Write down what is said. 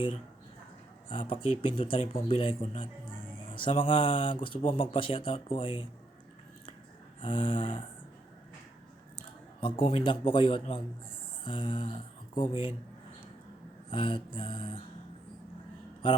Pakipindot na rin po ang bell icon. At sa mga gusto po magpa-shoutout po ay mag-comment lang po kayo at mag-comment at para.